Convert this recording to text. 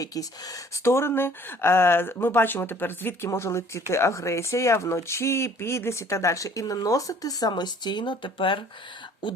Якісь сторони. Ми бачимо тепер, звідки може летіти агресія вночі, підлість і так далі. І наносити самостійно тепер.